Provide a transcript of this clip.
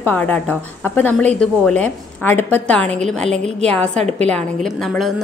പാടാട്ടോ. അപ്പോൾ നമ്മൾ ഇതുപോലെ അടുപ്പത്താണെങ്കിലും അല്ലെങ്കിൽ ഗ്യാസ് അടുപ്പിലാണെങ്കിലും നമ്മളൊന്ന്